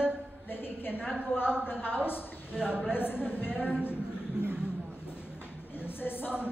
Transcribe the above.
That he cannot go out the house without blessing the parents. And say some.